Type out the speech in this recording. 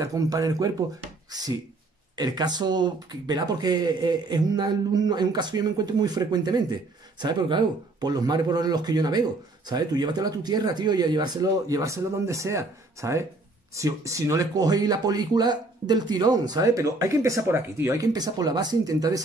Pompa en el cuerpo. Sí, el caso, ¿verdad? Porque es un alumno, es un caso que yo me encuentro muy frecuentemente, ¿sabes? Pero claro, por los mares por los que yo navego, ¿sabes? Tú llévatelo a tu tierra, tío, y a llevárselo donde sea, ¿sabes? Si no le cogéis la película del tirón, ¿sabes? Pero hay que empezar por aquí, tío. Hay que empezar por la base, intentar